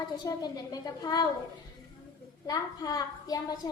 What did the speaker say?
จะช่วยกันเด็ดใบกะเพรา ล้างผักเตรียมภาช